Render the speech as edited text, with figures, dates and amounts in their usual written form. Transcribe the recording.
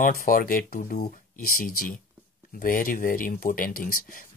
Not forget to do ECG. Very, very important things.